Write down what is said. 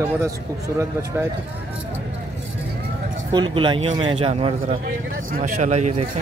ज़बरदस्त खूबसूरत बछड़ा है जी, फुल गुलाइयों में है जानवर ज़रा माशाल्लाह। ये देखें।